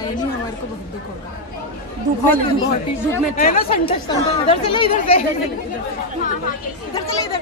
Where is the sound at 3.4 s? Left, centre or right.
Left.